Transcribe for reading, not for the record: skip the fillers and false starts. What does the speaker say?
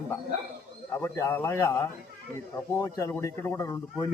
కాబట్టి అలాగా ఈ తపోవచాలు కూడా ఇక్కడ కూడా 2 కోయిలు.